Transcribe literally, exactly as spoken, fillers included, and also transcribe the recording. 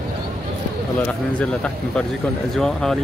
هلا رح ننزل لتحت نفرجيكم الأجواء حاليا.